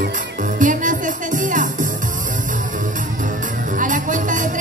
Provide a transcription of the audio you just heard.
Piernas extendidas. A la cuenta de tres.